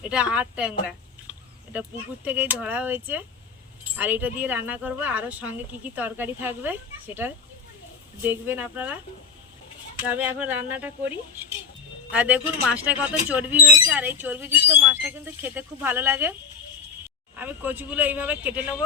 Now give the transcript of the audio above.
এটা আর ট্যাংরা, এটা পুকুর থেকেই ধরা হয়েছে। আর এটা দিয়ে রান্না করবো। আরও সঙ্গে কি কি তরকারি থাকবে সেটা দেখবেন আপনারা। তো আমি এখন রান্নাটা করি। আর দেখুন মাছটা কত চর্বি হয়েছে, আর এই চর্বিযুক্ত মাছটা কিন্তু খেতে খুব ভালো লাগে। আমি কচুগুলো এইভাবে কেটে নেবো।